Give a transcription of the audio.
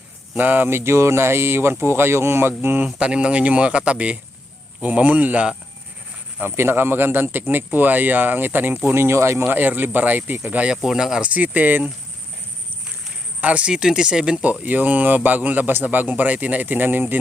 Na medyo naiiwan po kayong magtanim ng inyong mga katabi o mamunla. Ang pinakamagandang teknik po ay ang itanim po ninyo ay mga early variety kagaya po ng RC10, RC27 po, yung bagong labas na bagong variety na itinanim din.